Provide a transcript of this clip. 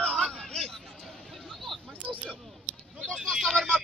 Mai stau. Nu pot să.